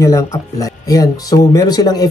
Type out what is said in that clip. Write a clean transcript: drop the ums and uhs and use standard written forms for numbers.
Lang apply. Ayan, so meron silang